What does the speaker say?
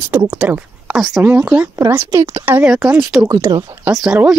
Конструкторов. Остановка проспект Авиаконструкторов. Осторожно.